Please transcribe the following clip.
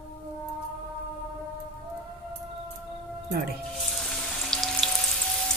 ನೋಡಿ.